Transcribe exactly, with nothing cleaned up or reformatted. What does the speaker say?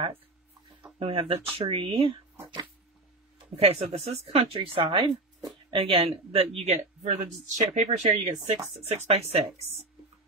And we have the tree. Okay, so this is Countryside. And again, that you get for the share, paper share, you get six, six by six.